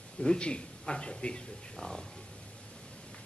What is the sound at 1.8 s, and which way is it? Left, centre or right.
Speech, centre.